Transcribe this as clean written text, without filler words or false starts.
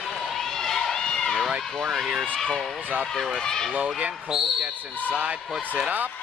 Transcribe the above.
In the right corner, here's Coles out there with Logan. Coles gets inside, puts it up.